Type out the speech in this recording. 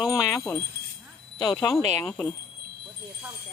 ลงมาพุ่น เจ้าท้องแดงพุ่น